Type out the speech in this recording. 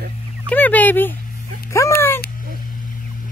Come here, baby. Come on.